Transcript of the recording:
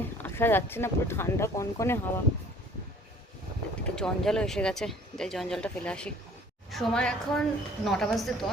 আসা যাচ্ছে না, পুরো ঠান্ডা কনকনে হাওয়া। এদিকে জঞ্জালও এসে গেছে, যাই জঞ্জালটা ফেলে আসি। সময় এখন 9টা বাজতে 10।